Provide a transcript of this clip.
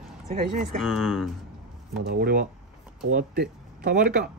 それがいいじゃないですか。うん。まだ俺は終わってたまるか。